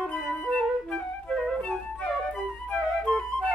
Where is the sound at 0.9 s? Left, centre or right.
Centre.